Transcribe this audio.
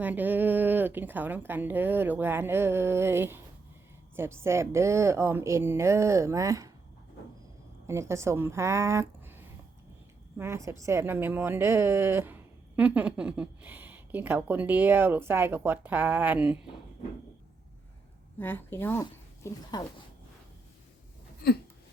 มาเด้อ กินข้าวนำกันเด้อ ลูกหลานเอ้ย แซ่บๆ เด้อ อ่อมเอ็นเด้อ มา อันนี้ก็ส้มผัก มาแซ่บๆ นำแม่มอนเด้อ กินข้าวคนเดียว ลูกชายก็ขวดทาน มาพี่น้อง กินข้าว